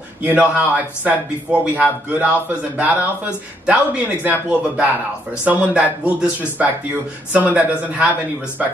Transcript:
You know how I've said before we have good alphas and bad alphas? That would be an example of a bad alpha. Someone that will disrespect you, someone that doesn't have any respect.